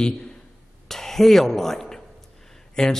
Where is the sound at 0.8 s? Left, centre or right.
Centre.